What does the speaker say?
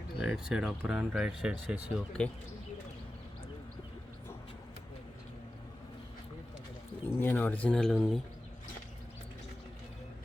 Right side apron, right side chassis okay. Engine original ఉంది.